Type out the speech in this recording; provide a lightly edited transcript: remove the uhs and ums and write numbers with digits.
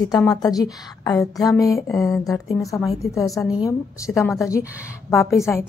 सीता माता जी अयोध्या में धरती में समाई थी, तो ऐसा नहीं है, सीता माता जी वापस आई थी।